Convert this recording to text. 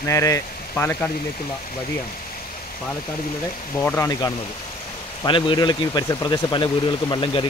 നേരെ പാലക്കാട് ജില്ലയ്ക്കുള്ള വഴിയാണ്. പാലക്കാട് ജില്ലയുടെ ബോർഡറാണ് ഈ കാണുന്നത്. പല വീടുകൾക്കും ഈ പരിസര പ്രദേശത്തെ പല വീടുകൾക്കും വെള്ളം കയറി.